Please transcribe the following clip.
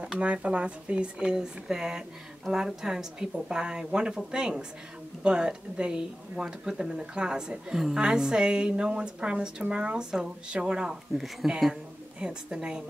My philosophies is that a lot of times people buy wonderful things, but they want to put them in the closet. I say no one's promised tomorrow, so show it off. And hence the name.